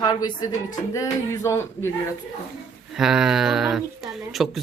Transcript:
Kargo istediğim için de 111 lira tuttu. He. İki tane. Çok güzel.